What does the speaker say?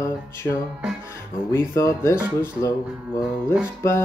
Slackjaw. And we thought this was low, well it's bad.